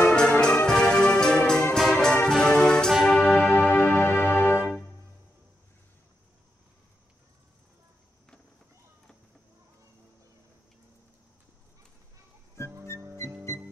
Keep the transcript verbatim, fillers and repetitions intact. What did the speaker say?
(no speech)